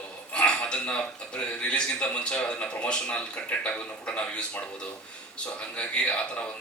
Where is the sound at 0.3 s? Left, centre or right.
Centre.